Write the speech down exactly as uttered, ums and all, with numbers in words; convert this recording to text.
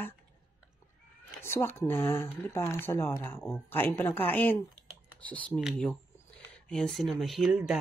Swak na, di ba, sa Laura? O, kain pa ng kain. Sus mio. Ayan si Mama Hilda.